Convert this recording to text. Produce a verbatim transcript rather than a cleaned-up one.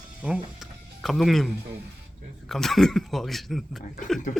어? 감독님 감독님 와 계시는데.